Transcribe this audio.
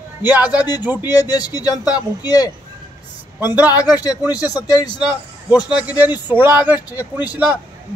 ये आझादी झूठी है, देश की जनता भूखी है. 15 ऑगस्ट 1947ला घोषणा केली आणि 16 ऑगस्ट 1900ला.